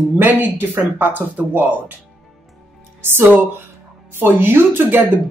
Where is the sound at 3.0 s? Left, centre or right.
Right.